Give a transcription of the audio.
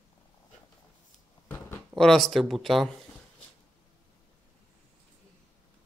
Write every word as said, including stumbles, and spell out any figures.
Oraz tył buta.